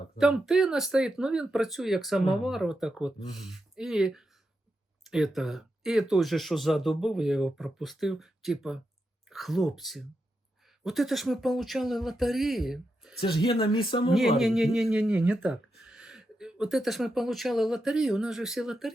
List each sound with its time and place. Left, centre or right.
0.2 s speech: centre
13.2 s speech: centre
14.3 s speech: centre